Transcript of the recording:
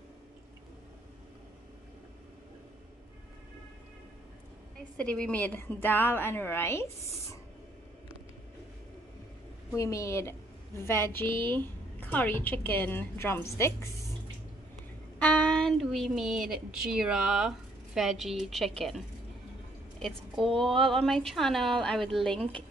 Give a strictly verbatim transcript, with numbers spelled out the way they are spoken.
Today we made dal and rice. We made veggie curry chicken drumsticks, and we made jeera veggie chicken. It's all on my channel. I would link.